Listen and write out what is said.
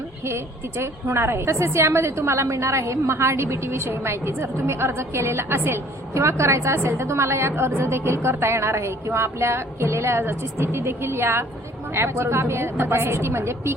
हे तिचे होणार आहे. तसेच यामध्ये तुम्हाला मिळणार आहे महाडीबीटी विषयी माहिती. जर तुम्ही अर्ज केलेला असेल किंवा करायचा असेल तर तुम्हाला यात अर्ज देखील करता येणार आहे किंवा आपल्या केलेल्या अर्जाची स्थिती देखील या ॲपवरून तुम्ही तपासू. ती म्हणजे पीक.